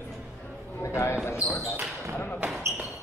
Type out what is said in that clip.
The guy in the shorts? I don't know.